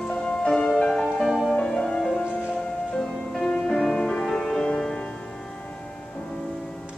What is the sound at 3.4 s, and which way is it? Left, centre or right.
Music, centre.